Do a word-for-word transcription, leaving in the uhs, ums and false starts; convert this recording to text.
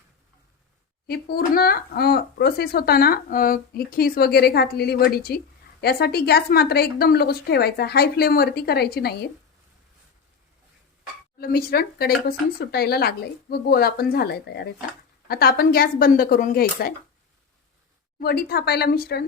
हे पूर्ण प्रोसेस होताना ही खीस वगैरे घातलेली वडीची, यासाठी गॅस मात्र एकदम लोच ठेवायचा, हाय फ्लेमवरती करायची नाहीये. आपलं मिश्रण कढईपासून सुटायला लागलंय व गोळा पण झालाय तयार याचा. आता आपण गॅस बंद करून घ्यायचा आहे. वडी थापायला मिश्रण.